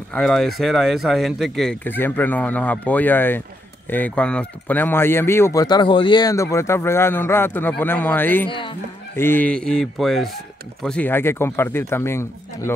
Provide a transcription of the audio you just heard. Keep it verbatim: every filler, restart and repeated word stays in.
Agradecer a esa gente que, que siempre nos, nos apoya eh, eh, cuando nos ponemos ahí en vivo, por estar jodiendo, por estar fregando un rato, nos ponemos ahí. Y, y pues, pues sí, hay que compartir también lo